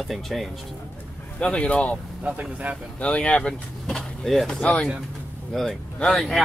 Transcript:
Nothing changed. Nothing at all. Nothing has happened. Nothing happened. Yes. Nothing. Nothing. Nothing happened.